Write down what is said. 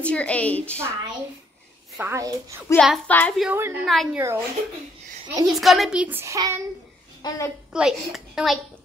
What's your age? 5. 5. We have 5-year-old and 9-year-old. And he's gonna be 10 and like.